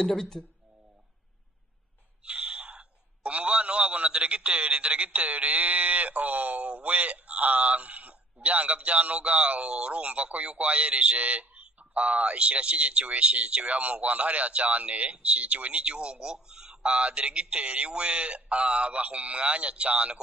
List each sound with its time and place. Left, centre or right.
0.0 s speech: centre
2.2 s a sound: right
3.3 s a man's voice: right
16.8 s speech: right